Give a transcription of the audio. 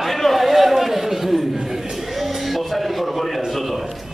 Au nom de Jésus. Osali kolokolo ya nzoto.